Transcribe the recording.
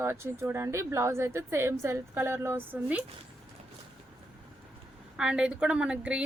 వచ్చింది చూడండి. బ్లౌజ్ అయితే సేమ్ సెల్ఫ్ కలర్లో వస్తుంది. అండ్ ఇది కూడా మన గ్రీన్.